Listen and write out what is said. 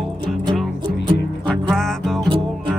Tumbleweed. I cried the whole night.